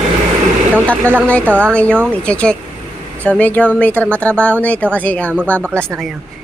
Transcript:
Itong tatlo lang na ito ang inyong i-check. So medyo may matrabaho na ito kasi magbabaklas na kayo.